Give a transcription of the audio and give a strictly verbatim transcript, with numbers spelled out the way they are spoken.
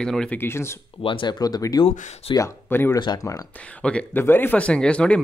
Notifications once I upload the video. So yeah, ಬನ್ನಿ video start ಮಾಡೋಣ. Okay, the very first thing is ನೋಡಿ.